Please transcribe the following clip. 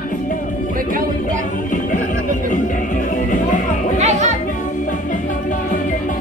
We're going down. Hey, up.